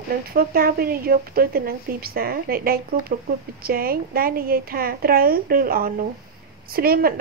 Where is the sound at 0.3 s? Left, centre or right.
Right.